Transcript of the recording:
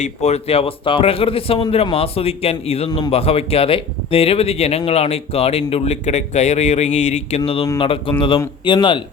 ഇപ്പോഴത്തെ അവസ്ഥ. പ്രകൃതി സൗന്ദര്യം ആസ്വദിക്കാൻ ഇതൊന്നും വകവയ്ക്കാതെ നിരവധി ജനങ്ങളാണ് ഈ കാടിന്റെ ഉള്ളിക്കിടെ കയറിയിറങ്ങിയിരിക്കുന്നതും നടക്കുന്നതും. എന്നാൽ